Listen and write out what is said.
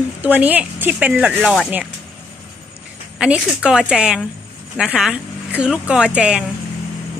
ตัวนี้ที่เป็นหลอดๆเนี่ย อันนี้คือกอแจงนะคะ คือลูกกอแจง